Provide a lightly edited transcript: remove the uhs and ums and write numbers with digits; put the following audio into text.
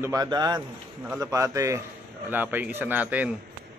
Dumadaan, nakalapate. Wala pa yung isa natin.